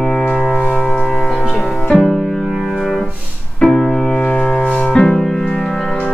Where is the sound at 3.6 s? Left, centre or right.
Centre.